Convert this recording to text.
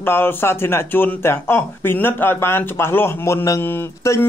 ដល់សាធារណជនទាំងអស់ពិនិត្យឲ្យបានច្បាស់លាស់មុននឹងទិញ។